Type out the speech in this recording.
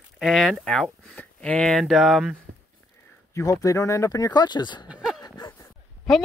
And out. And you hope they don't end up in your clutches.